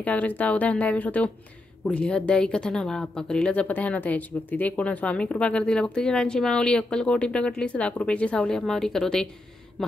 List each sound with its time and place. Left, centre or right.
0.0 s speech: left
1.9 s speech: left
3.5 s a woman's voice: left
8.5 s speech: centre
9.8 s a sound: centre